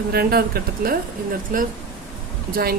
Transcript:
ரெண்டாவது கட்டத்தில் இந்த இடத்துல ஜாயின்.